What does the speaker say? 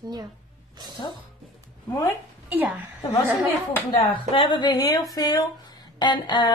Ja. Toch? Mooi? Ja. Dat was het weer voor vandaag. We hebben weer heel veel. En